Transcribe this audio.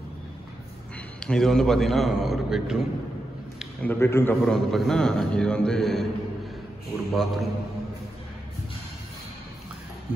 இது வந்து பார்த்திங்கன்னா ஒரு பெட்ரூம். இந்த பெட்ரூம்க்கு அப்புறம் வந்து பார்த்திங்கன்னா இது வந்து ஒரு பாத்ரூம்.